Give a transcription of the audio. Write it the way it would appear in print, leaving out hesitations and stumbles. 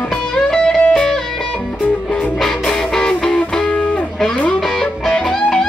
(no speech)